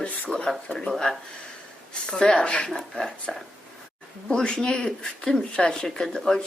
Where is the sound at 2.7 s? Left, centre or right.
Centre.